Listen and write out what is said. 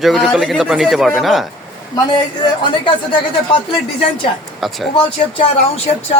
যোগাযোগ করলে কিন্তু আপনারা নিতে পারবেন। হ্যাঁ, মানে অনেক আছে দেখা যায় পাতলের ডিজাইন চায়, আচ্ছা, ওভাল শেপ চায়, রাউন্ড শেপ চায়।